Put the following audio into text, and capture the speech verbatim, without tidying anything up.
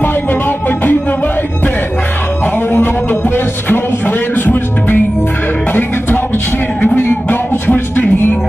Michael, I'ma keep it right there. All on the West Coast, ready to switch the beat. Nigga talking shit, we gon' switch the heat.